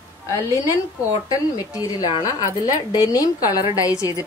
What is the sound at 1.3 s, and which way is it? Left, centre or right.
Speech, left.